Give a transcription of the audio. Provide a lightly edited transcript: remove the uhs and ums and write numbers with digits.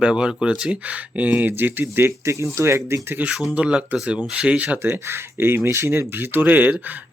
ব্যবহার করেছি, যেটি দেখতে কিন্তু একদিক থেকে সুন্দর লাগতেছে এবং সেই সাথে এই মেশিনের ভিতরের।